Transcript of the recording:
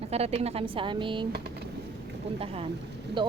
Nakarating na kami sa aming pupuntahan. Doon.